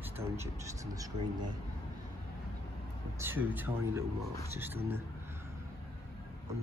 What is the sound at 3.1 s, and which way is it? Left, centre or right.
Speech, centre.